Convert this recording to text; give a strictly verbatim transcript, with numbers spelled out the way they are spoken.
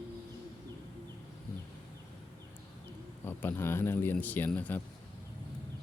เอาปัญหาให้นักเรียนเขียนนะครับ